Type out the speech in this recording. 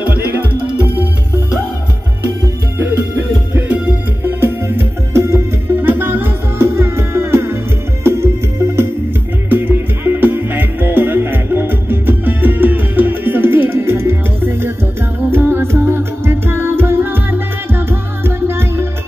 วันนี้ครับ มาเบาโลโซค่ะ แตงโมนะแตงโม สมจิตขันเขาจะอยู่ตัวเก่ามอซอหน้าตาบ่ลอแต่ก็พอเบิ่งได้